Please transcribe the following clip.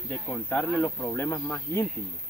De contarle los problemas más íntimos.